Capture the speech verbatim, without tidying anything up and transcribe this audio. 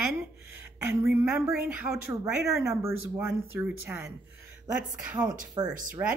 And remembering how to write our numbers one through ten. Let's count first. Ready?